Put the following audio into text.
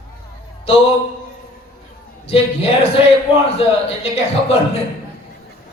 તો જે ઘેર છે એ કોણ છે? એટલે કે ખબર નહીં.